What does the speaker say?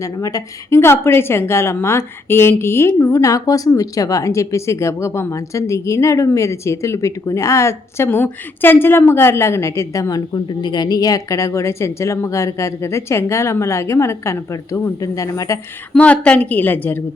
అనమాట. ఇంకా అప్పుడే చెంగాలమ్మ, ఏంటి నువ్వు నా కోసం వచ్చావా అని చెప్పేసి గబగబా మంచం దిగి నడుము మీద చేతులు పెట్టుకుని ఆ అచ్చము చంచలమ్మ గారిలాగా నటిద్దాం అనుకుంటుంది. కానీ ఎక్కడా కూడా చంచలమ్మ గారు కాదు కదా, చెంగాలమ్మలాగే మనకు కనపడుతూ ఉంటుందన్నమాట. మొత్తానికి ఇలా జరుగుతుంది.